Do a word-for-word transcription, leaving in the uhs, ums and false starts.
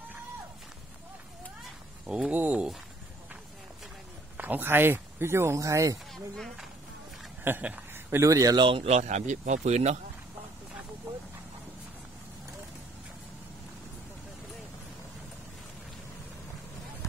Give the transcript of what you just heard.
โอ้ ของใครพี่โจของใคร ไม่รู้ ไม่รู้เดี๋ยวลองรอถามพี่พ่อฟื้นเนาะ